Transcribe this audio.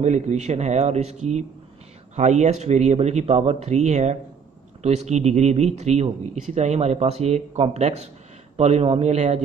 Equation है और इसकी हाईएस्ट वेरिएबल की पावर 3 है तो इसकी डिग्री भी 3 होगी। इसी तरह ही हमारे पास ये कॉम्प्लेक्स पॉलिनोमियल है।